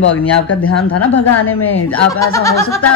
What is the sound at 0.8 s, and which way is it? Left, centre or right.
Speech, left.